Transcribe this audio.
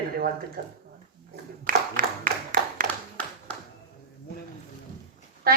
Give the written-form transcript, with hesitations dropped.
என்னுடைய வாழ்த்துக்கள்.